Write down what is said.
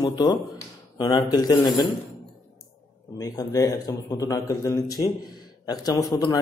মতো নারকেল তেল নেবেন। আমি এখান থেকে 1 চামচ মতো নারকেল তেল নিচ্ছি। 1 চামচ মতো।